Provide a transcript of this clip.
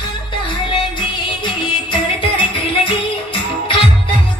Tare tare khailayi.